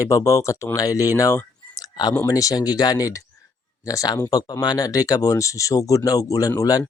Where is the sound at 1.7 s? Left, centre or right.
Left.